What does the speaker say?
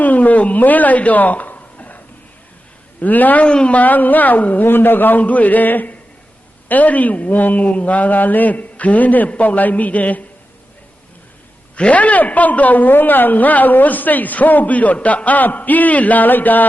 လို့မေးလိုက်တော့ လမ်းမှာငါဝန်တကောင်တွေ့တယ်။ အဲ့ဒီဝန်ကိုငါကလည်းခဲနဲ့ပေါက်လိုက်မိတယ်။ ခဲနဲ့ပေါက်တော့ဝန်ကငါ့ကိုစိတ်ဆိုးပြီးတော့တအားပြေးလာလိုက်တာ။